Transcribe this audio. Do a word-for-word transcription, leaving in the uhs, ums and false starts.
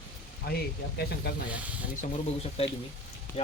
आहे, यात काय शंकाच नाही आहे. आणि समोर बघू शकताय तुम्ही.